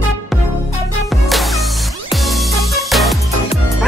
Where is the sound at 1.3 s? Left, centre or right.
Centre.